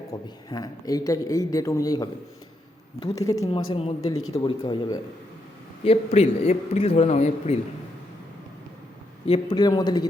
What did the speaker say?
কবে? হ্যাঁ, এইটা এই ডেট অনুযায়ী হবে। 2 থেকে 3 মাসের মধ্যে লিখিত পরীক্ষা হয়ে যাবে। এপ্রিল ধরে নাও, এপ্রিলের মধ্যে লিখিত।